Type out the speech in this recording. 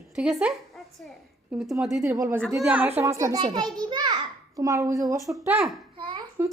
ঠিক আছে? আচ্ছা। তুমি তোমার দিদির বলবা যে দিদি আমার একটা মাসলা বিছাই দাও। দেখাই দিবা? তোমার ওই যে ওষুধটা। হ্যাঁ। তুমি।